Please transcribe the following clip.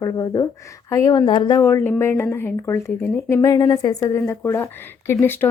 ಹಾಗೆ ಒಂದು ಅರ್ಧ ಹೋಳು ನಿಂಬೆಹಣ್ಣನ್ನು ಹಿಂಡ್ಕೊಳ್ತಿದ್ದೀನಿ. ನಿಂಬೆಹಣ್ಣನ್ನು ಸೇರಿಸೋದ್ರಿಂದ ಕೂಡ ಕಿಡ್ನಿ ಸ್ಟೋನ್.